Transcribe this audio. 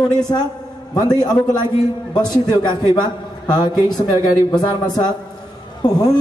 हुनेछ भन्दै अबको लागि बसिदेऊ काखैमा केही समय अगाडि बजारमा छ।